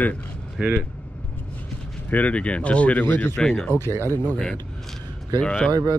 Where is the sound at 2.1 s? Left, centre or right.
Left.